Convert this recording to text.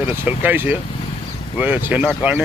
છલકાય છે. હવે જેના કારણે.